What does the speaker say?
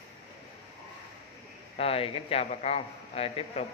Rồi, kính chào bà con. Rồi, tiếp tục.